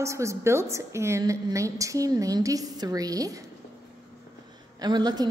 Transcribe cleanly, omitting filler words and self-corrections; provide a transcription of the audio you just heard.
House was built in 1993, and we're looking